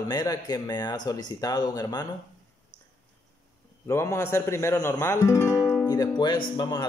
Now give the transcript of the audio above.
Palmera que me ha solicitado un hermano. Lo vamos a hacer primero normal y después vamos a